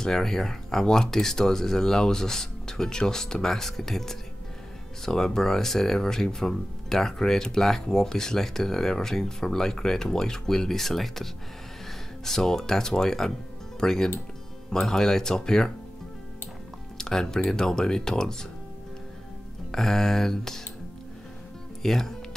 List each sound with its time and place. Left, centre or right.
0.0 s speech: centre
12.3 s speech: centre
17.0 s speech: centre
19.7 s speech: centre
21.8 s speech: centre